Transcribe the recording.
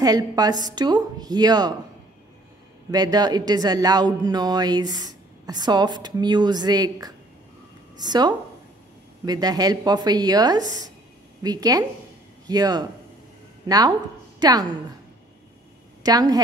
Help us to hear, whether it is a loud noise, a soft music. So, with the help of our ears, we can hear. Now, tongue. Tongue